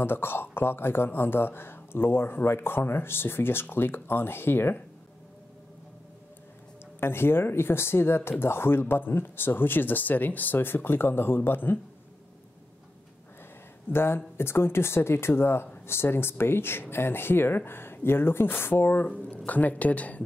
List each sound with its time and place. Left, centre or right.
0.0 s speech: left
7.0 s speech: left
13.9 s speech: left